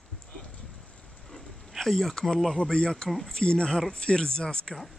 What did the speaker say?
حياكم الله وبياكم في نهر فيرزاسكا.